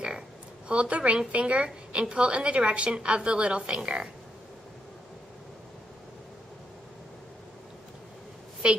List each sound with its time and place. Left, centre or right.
0.7 s a woman's voice: right